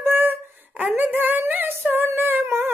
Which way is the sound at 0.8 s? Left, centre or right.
Right.